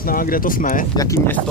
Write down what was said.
Zná, kde to jsme, jaký město.